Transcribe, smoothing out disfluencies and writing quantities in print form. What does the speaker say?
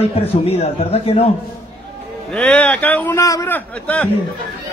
Hay presumidas, ¿verdad que no? Acá una, mira, ahí está. Sí.